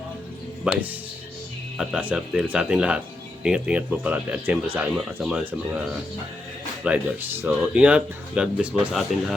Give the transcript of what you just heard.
Vice at Sir Tel, sa atin lahat. Ingat-ingat po parati. At siyempre sa aking mga kasamahan sa mga riders. So, ingat. God bless po sa atin lahat.